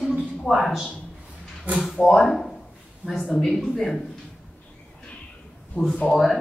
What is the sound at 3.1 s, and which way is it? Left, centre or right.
Speech, left.